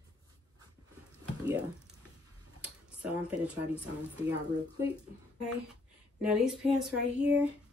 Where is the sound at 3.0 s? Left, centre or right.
Centre.